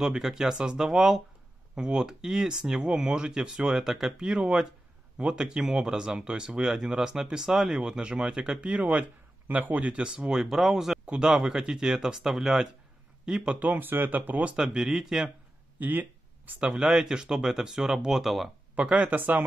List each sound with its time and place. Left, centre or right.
0.0 s speech: centre
8.8 s speech: right
10.3 s speech: centre
13.6 s speech: right
14.5 s speech: centre
15.8 s a sound: right
16.7 s speech: centre
18.8 s speech: right